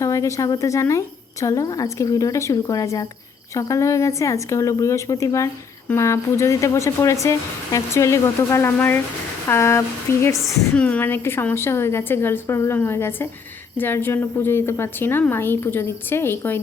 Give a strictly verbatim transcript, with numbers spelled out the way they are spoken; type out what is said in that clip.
সবাইকে স্বাগত জানাই। চলো আজকে ভিডিওটা শুরু করা যাক। সকাল হয়ে গেছে, আজকে হলো বৃহস্পতিবার। মা পুজো দিতে বসে পড়েছে। অ্যাকচুয়ালি গতকাল আমার পিরিয়ডস মানে একটু সমস্যা হয়ে গেছে, গার্লস প্রবলেম হয়ে গেছে, যার জন্য পুজো দিতে পারছি না। মাই পুজো দিচ্ছে এই কয়েক।